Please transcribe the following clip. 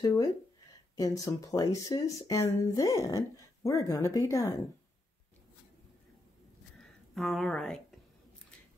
To it in some places, and then we're going to be done. All right.